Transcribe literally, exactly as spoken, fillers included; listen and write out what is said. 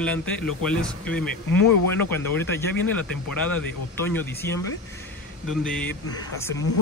Lo cual es, créeme, muy bueno cuando ahorita ya viene la temporada de otoño-diciembre, donde hace mucho.